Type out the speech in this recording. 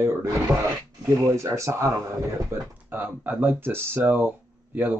Or do giveaways or something. I don't know yet, but I'd like to sell the other.